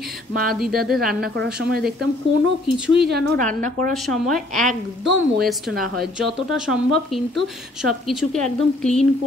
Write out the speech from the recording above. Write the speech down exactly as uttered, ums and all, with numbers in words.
মা দিদাদের রান্না করার সময় দেখতাম কোনো কিছুই যেন রান্না করার সময় একদম ওয়েস্ট না হয়, যতটা সম্ভব কিন্তু সব কিছুকে একদম ক্লিন।